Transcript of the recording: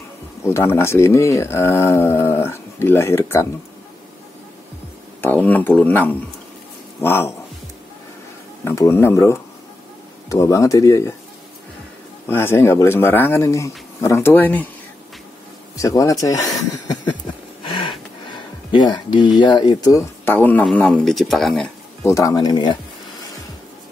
Ultraman asli ini dilahirkan tahun 66. Wow, 66 bro. Tua banget ya dia ya. Wah, saya nggak boleh sembarangan ini. Orang tua ini. Bisa kualat saya. Ya, dia itu tahun 66 diciptakannya Ultraman ini ya.